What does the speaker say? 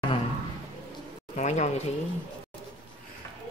Nói nhau như thế.